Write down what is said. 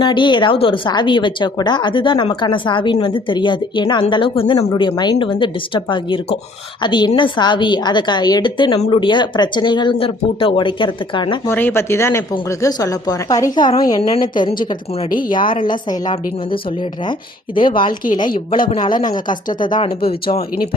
முன்னாடியே ஏதாவது ஒரு சாவியை வச்சா கூட அதுதான் நமக்கான சாவின்னு வந்து தெரியாது. ஏன்னா அந்த அளவுக்கு வந்து நம்மளுடைய மைண்டு வந்து டிஸ்டர்ப் ஆகியிருக்கும். அது என்ன சாவி, அதை எடுத்து நம்மளுடைய பிரச்சனைகள்ங்கிற பூட்டை உடைக்கிறதுக்கான முறையை பற்றி தான் நான் இப்போ உங்களுக்கு சொல்ல போகிறேன். பரிகாரம் என்னன்னு தெரிஞ்சுக்கிறதுக்கு முன்னாடி யாரெல்லாம் செய்யலாம் அப்படின்னு வந்து சொல்லிடுறேன். இது வாழ்க்கையில் இவ்வளவு நாளாக நாங்கள் கஷ்டத்தை தான் அனுபவித்தோம், இனி.